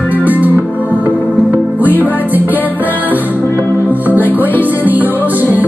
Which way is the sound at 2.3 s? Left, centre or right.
Right.